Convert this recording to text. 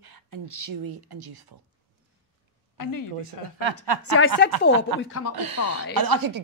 and dewy and youthful. I knew you'd be perfect. See, I said 4, but we've come up with 5. I could